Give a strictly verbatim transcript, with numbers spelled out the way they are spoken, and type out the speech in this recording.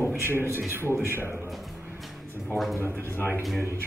Opportunities for the Shadow Lab. It's important that the design community